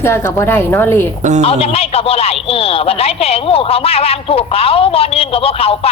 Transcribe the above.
ทื่อก็บ่ได้เนาะเลข เออ เอาจังไดก็บ่ได้เออบัดได้แท้งูเขามาวางถูกเขาบ่อนอื่นก็บ่เข้าไป